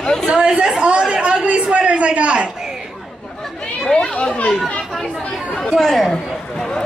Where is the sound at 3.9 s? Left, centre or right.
Left.